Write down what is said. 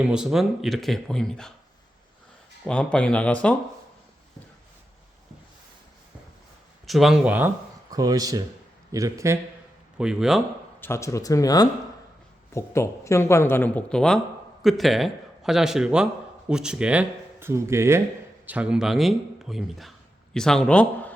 모습은 이렇게 보입니다. 안방에 나가서 주방과 거실 이렇게 보이고요. 좌측으로 틀면 복도, 현관 가는 복도와 끝에 화장실과 우측에 두 개의 작은 방이 보입니다. 이상으로.